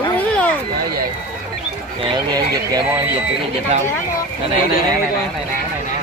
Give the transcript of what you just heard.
Cái gì? Kìa, vịt kìa, món vịt, vịt không? Này nè, này nè, này nè, này nè, này nè.